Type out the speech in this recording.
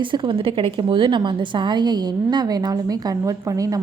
ப்ரைஸுக்கு வந்துட்டு கிடைக்கும் போது நம்ம அந்த சாரியை என்ன வேணாலுமே கன்வெர்ட் பண்ணி நம்ம.